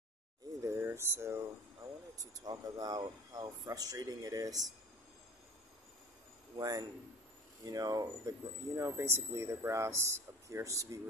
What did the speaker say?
Hey there, so I wanted to talk about how frustrating it is when, basically the grass appears to be